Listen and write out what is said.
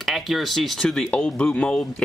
accuracies to the old boot mold.